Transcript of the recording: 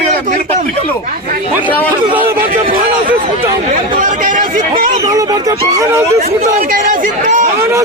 మీరు పత్రికలు. పట్టాలు పడితే ప్రాణాలు తీసుకుంటాం. పట్టాలు పడితే ప్రాణాలు తీసుకుంటాం. ప్రాణాలు.